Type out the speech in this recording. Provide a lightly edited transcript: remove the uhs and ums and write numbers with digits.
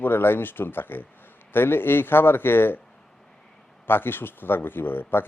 উপরে লাইমস্টোন থাকে, তাইলে এই খাবারকে পাখি সুস্থ থাকবে কিভাবে? পাখি।